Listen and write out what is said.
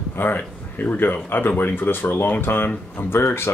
All right, here we go. I've been waiting for this for a long time. I'm very excited.